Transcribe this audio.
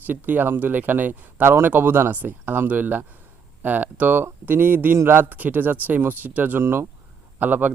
মসজিদটি আলহামদুলিল্লাহ এখানে তার অনেক অবদান আছে আলহামদুলিল্লাহ। তো তিনি দিন রাত খেটে যাচ্ছে এই মসজিদটার জন্য। আল্লাহ পাক।